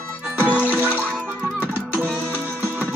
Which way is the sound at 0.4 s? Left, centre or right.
Right.